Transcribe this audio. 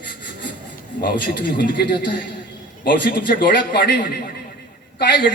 मावशी, तुम्ही हुंदके देताय. मावशी, तुमच्या डोळ्यात पाणी. काय घडलं?